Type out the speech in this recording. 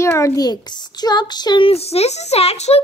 Here are the instructions. This is actually